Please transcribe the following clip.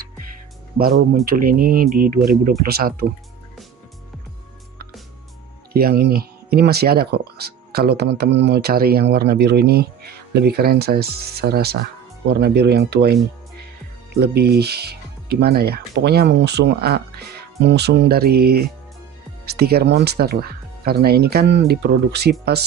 Baru muncul ini di 2021. Yang ini masih ada kok. Kalau teman-teman mau cari yang warna biru ini lebih keren saya rasa. Warna biru yang tua ini lebih gimana ya, pokoknya mengusung dari stiker monster lah, karena ini kan diproduksi pas.